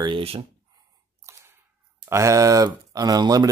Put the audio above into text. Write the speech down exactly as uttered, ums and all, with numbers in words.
Variation. I have an unlimited